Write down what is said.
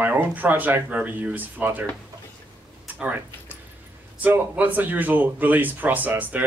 My own project where we use Flutter. All right. So what's the usual release process? There